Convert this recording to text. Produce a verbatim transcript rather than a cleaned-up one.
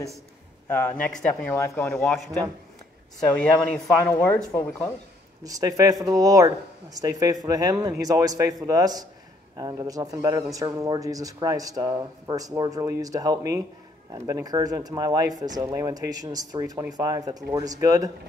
This uh, next step in your life, going to Washington. Yeah. So you have any final words before we close? Just stay faithful to the Lord. Stay faithful to Him, and He's always faithful to us. And uh, there's nothing better than serving the Lord Jesus Christ. Uh, the verse the Lord's really used to help me and been encouragement to my life is uh, Lamentations three twenty-five, that the Lord is good.